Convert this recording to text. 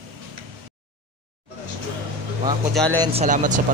Mga Kujalen, salamat sa